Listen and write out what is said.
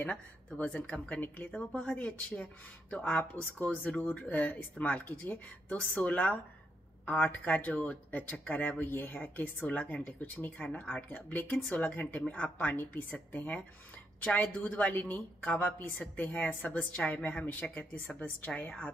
ना, तो वज़न कम करने के लिए तो वो बहुत ही अच्छी है, तो आप उसको ज़रूर इस्तेमाल कीजिए। तो 16-8 का जो चक्कर है वो ये है कि 16 घंटे कुछ नहीं खाना, 8, लेकिन 16 घंटे में आप पानी पी सकते हैं, चाय दूध वाली नहीं, कावा पी सकते हैं, सब्ज़ चाय, मैं हमेशा कहती हूँ सब्ज़ चाय आप।